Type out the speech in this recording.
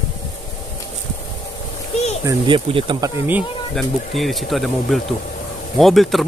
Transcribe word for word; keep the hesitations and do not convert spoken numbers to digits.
Dan dia punya tempat ini, dan buktinya di situ ada mobil tuh. Mobil terbang.